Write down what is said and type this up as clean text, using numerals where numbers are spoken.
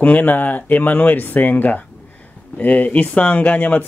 Kumwe na Emmanuel Senga. Insanganyamatsiko.